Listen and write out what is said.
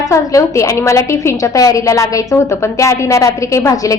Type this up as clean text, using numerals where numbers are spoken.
वाजले होते आणि मला टिफिनच्या तयारीला लागायचं होतं, पण त्याआधी ना रात्री काही भाजीला.